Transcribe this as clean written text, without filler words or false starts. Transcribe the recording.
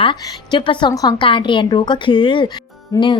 จุดประสงค์ของการเรียนรู้ก็คือ 1.